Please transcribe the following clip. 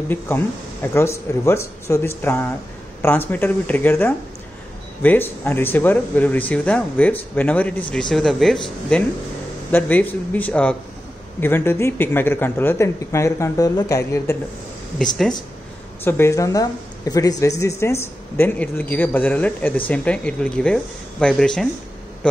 Will come across rivers. So this transmitter will trigger the waves and receiver will receive the waves. Whenever it is receive the waves, then that waves will be given to the PIC microcontroller. Then PIC microcontroller calculate the distance. So based on the, if it is less distance, then it will give a buzzer alert. At the same time, it will give a vibration.